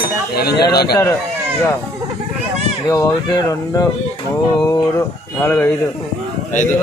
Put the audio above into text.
7 ఉంటారు. ఇదిగో 1 2 3 4 5. 5.